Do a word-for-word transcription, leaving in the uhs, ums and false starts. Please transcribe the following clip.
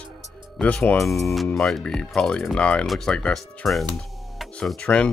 This one might be probably a nine. Looks like that's the trend. So trend.